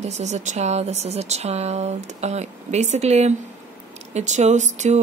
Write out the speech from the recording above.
This is a child, this is a child. Basically, it shows two.